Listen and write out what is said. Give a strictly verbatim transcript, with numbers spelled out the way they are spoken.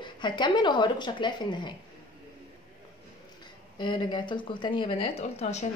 هكمل وهوريكم شكلها في النهاية. رجعت لكم تاني يا بنات، قلت عشان.